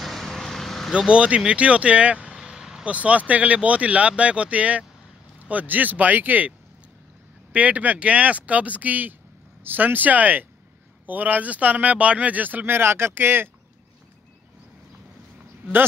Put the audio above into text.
जो बहुत ही मीठी होती है और स्वास्थ्य के लिए बहुत ही लाभदायक होती है। और जिस भाई के पेट में गैस कब्ज़ की समस्या है और राजस्थान में बाड़मेर जैसलमेर आकर के 10।